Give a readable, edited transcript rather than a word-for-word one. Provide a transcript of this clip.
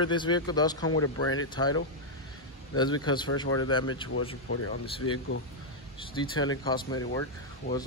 This vehicle does come with a branded title. That's because freshwater damage was reported on this vehicle. Just detailing cosmetic work was